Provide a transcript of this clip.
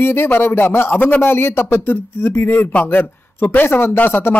வெளியவே வரவிடாம அவங்க மேலேயே தப்ப திருப்பினே இருப்பாங்க. ஸோ பேச வந்தா சத்தமா.